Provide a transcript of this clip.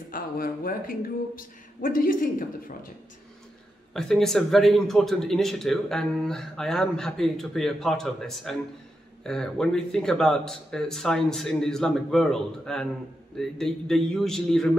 Our working groups. What do you think of the project? I think it's a very important initiative, and I am happy to be a part of this. And when we think about science in the Islamic world, and they usually remain